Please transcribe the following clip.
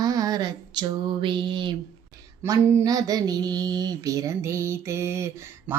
அச்சோவே. மண்ணதனில் பிறந்தேத்து.